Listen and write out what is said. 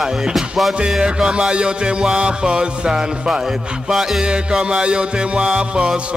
But here come a youth, him want fuss and fight. But here come a youth, him want fuss.